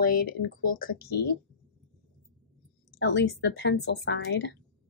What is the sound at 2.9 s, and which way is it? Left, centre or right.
Speech, left.